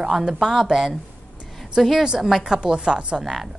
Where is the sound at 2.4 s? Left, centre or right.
Right.